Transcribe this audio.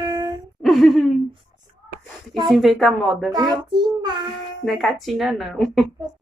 Isso inventa moda, viu? Catina. Não é Catina, não.